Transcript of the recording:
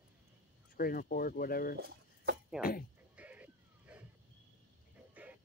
Screen record, whatever. Hang on.